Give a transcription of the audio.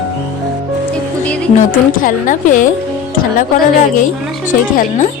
নতুন খেলনা পেয়ে খেলা করার আগেই সেই খেলনা।